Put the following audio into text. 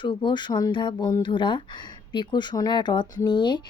শুভ সন্ধ্যা বন্ধুরা, পিকু সোনা রথ নিয়ে।